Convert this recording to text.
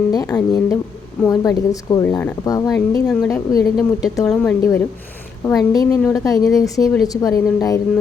എന്റെ അനിയന്റെ മോൻ പഠിക്കുന്ന സ്കൂളിലാണ്. അപ്പോൾ ആ വണ്ടി ഞങ്ങളുടെ വീടിന്റെ മുറ്റത്തോളം വണ്ടി വരും. അപ്പോൾ വണ്ടിയിൽ നിന്ന് എന്നോട് കഴിഞ്ഞ ദിവസമേ വിളിച്ച് പറയുന്നുണ്ടായിരുന്നു.